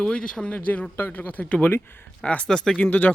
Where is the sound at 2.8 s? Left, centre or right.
Left.